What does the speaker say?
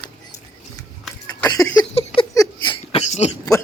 कसलं.